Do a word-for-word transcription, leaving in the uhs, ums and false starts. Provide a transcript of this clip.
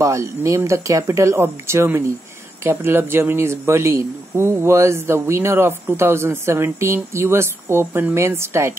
Name the capital of Germany. Capital of Germany is Berlin. Who was the winner of two thousand seventeen U S Open men's title?